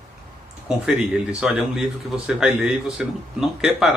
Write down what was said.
conferir. Ele disse: olha, é um livro que você vai ler e você não quer parar.